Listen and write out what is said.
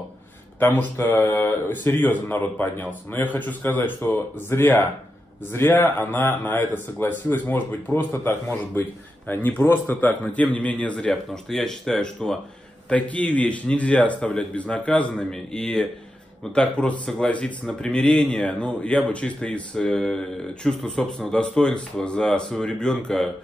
Потому что серьезно народ поднялся. Но я хочу сказать, что зря, зря она на это согласилась. Может быть, просто так, может быть, не просто так, но тем не менее зря. Потому что я считаю, что такие вещи нельзя оставлять безнаказанными. И вот так просто согласиться на примирение, ну, я бы чисто из чувства собственного достоинства за своего ребенка.